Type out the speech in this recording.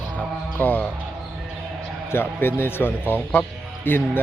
นะครับก็ จะเป็นในส่วนของพระอินทร์